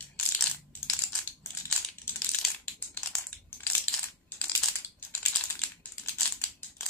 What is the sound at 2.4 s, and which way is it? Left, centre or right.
Crushing, centre.